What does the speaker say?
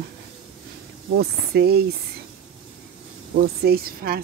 Vocês façam.